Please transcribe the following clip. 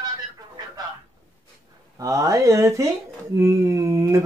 አይ እህቴ።